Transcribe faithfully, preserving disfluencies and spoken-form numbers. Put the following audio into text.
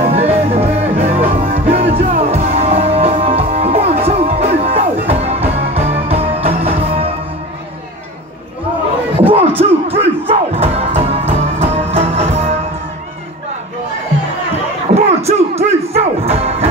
Hey, hey, hey. Get it, y'all. One, two, three, four. One, two, three, four. One, two, three, four.